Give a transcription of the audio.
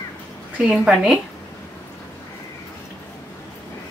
Clean பண்ணி.